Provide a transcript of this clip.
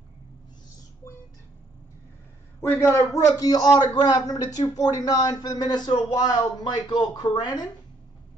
Sweet. We've got a rookie autograph, number to 249 for the Minnesota Wild, Michael Karanin.